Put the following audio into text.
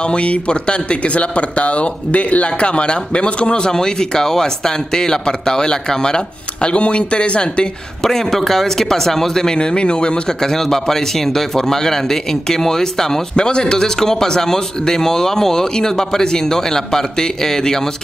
Muy importante, que es el apartado de la cámara. Vemos cómo nos ha modificado bastante el apartado de la cámara. Algo muy interesante, por ejemplo, cada vez que pasamos de menú en menú, vemos que acá se nos va apareciendo de forma grande en qué modo estamos. Vemos entonces cómo pasamos de modo a modo y nos va apareciendo en la parte, digamos